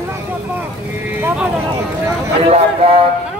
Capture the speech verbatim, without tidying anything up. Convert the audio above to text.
Silakan.